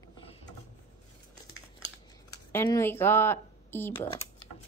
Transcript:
Then we got ebook.